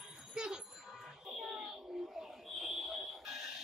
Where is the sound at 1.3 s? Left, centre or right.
Centre.